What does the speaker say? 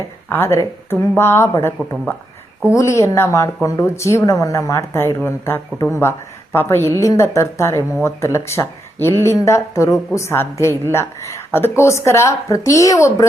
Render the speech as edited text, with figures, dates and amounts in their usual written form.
ಆದರೆ ತುಂಬ ಬಡ ಕುಟುಂಬ, ಕೂಲಿಯನ್ನು ಮಾಡಿಕೊಂಡು ಜೀವನವನ್ನು ಮಾಡ್ತಾ ಇರುವಂಥ ಕುಟುಂಬ. ಪಾಪ ಎಲ್ಲಿಂದ ತರ್ತಾರೆ 30 ಲಕ್ಷ? ಎಲ್ಲಿಂದ ತರೋಕ್ಕೂ ಸಾಧ್ಯ ಇಲ್ಲ. ಅದಕ್ಕೋಸ್ಕರ ಪ್ರತಿಯೊಬ್ಬರ.